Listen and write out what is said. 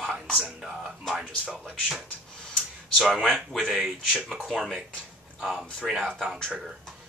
And mine just felt like shit. So I went with a Chip McCormick 3.5 pound trigger.